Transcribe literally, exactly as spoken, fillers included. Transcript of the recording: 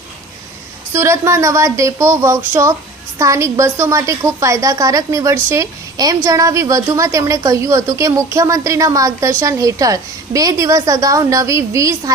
સુરતમાં નવા depot, workshop સ્થાનિક બસો માટે ખૂબ ફાયદાકારક નીવડશે એમ જણાવી વધુમાં તેમણે કહ્યું હતું કે મુખ્યમંત્રીના માર્ગદર્શન હેઠળ બે દિવસ અગાઉ નવી વીસ.